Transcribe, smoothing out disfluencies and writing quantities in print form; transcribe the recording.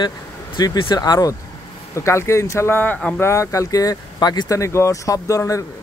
Three পিসের আড়ত। তো কালকে ইনশাল্লাহ আমরা কালকে পাকিস্তানি গড় সব ধরনের।